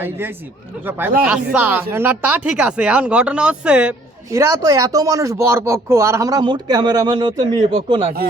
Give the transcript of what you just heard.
আচ্ছা না তা ঠিক আছে। এখন ঘটনা হচ্ছে এরা তো এত মানুষ বর পক্ষ, আর আমরা মোট ক্যামেরাম্যান হচ্ছে মেয়ে পক্ষ নাকি?